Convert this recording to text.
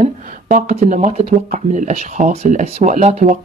طاقة إنه ما تتوقع من الأشخاص الأسوأ، لا.